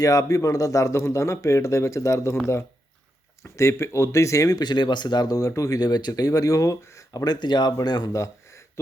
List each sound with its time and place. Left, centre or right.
0.0 s speech: left
3.4 s speech: left
4.6 s speech: left
5.5 s speech: left
7.3 s speech: left
8.1 s a sound: left